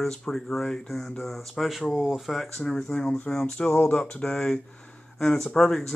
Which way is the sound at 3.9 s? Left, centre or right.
Left.